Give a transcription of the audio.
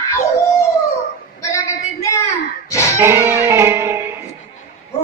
ಬರಾಕತ್ತಿದ್ನ.